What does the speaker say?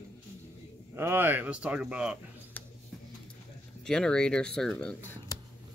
Alright, let's talk about Generaider Servant.